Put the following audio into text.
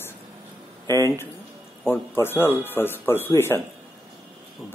And on personal persuasion.